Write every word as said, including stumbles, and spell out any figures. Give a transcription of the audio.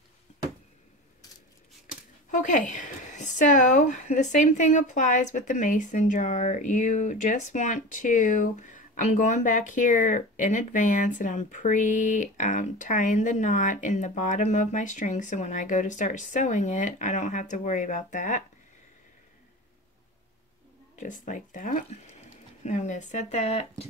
Okay, so the same thing applies with the mason jar. You just want to, I'm going back here in advance and I'm pre um, tying the knot in the bottom of my string, so when I go to start sewing it, I don't have to worry about that. Just like that. Now I'm gonna set that to